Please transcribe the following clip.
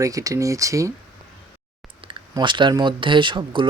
কেটে নিয়েছি। মশলার মধ্যে সবগুলো।